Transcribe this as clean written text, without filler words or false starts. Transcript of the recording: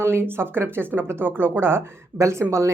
Subscribe చేసుకున్న ప్రతి ఒక్కరు కూడా బెల్ సింబల్ని.